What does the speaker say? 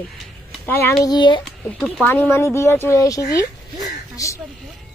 তাই আমি গিয়ে একটু পানি মানি দিয়ে চলে এসেছি।